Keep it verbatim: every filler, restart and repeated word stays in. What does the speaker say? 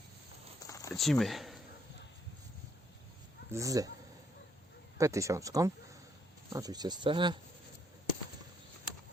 Lecimy z P tysiąc. Oczywiście z C E.